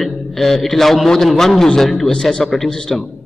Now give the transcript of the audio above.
It allows more than one user to access operating system.